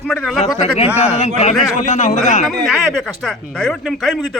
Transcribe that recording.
ಮಾಡಿದ್ರೆ ಎಲ್ಲ ಗೊತ್ತಾಗತ್ತೆ. ನಮ್ಗೆ ನ್ಯಾಯ ಬೇಕಷ್ಟ. ದಯವಿಟ್ಟು ನಿಮ್ ಕೈ ಮುಗಿತೇವೆ.